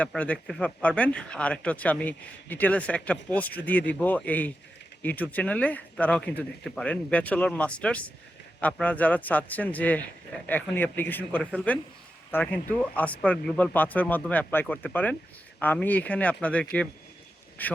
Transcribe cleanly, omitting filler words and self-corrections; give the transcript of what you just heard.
আপনারা দেখতে পারবেন। আর একটা হচ্ছে আমি ডিটেলস একটা পোস্ট দিয়ে দিব এই ইউটিউব চ্যানেলে, তারাও কিন্তু দেখতে পারেন। ব্যাচেলর, মাস্টার্স, আপনারা যারা চাচ্ছেন যে এখনই অ্যাপ্লিকেশন করে ফেলবেন, তারা কিন্তু আসপার গ্লোবাল পাথওয়ের মাধ্যমে অ্যাপ্লাই করতে পারেন। আমি এখানে আপনাদেরকে।